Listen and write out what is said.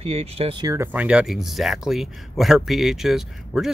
pH test here to find out exactly what our pH is.